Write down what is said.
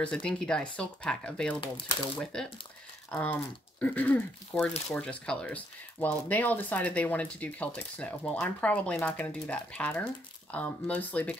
There's a Dinky Dye silk pack available to go with it. Gorgeous, gorgeous colors. Well, they all decided they wanted to do Celtic Snow. Well, I'm probably not going to do that pattern, mostly because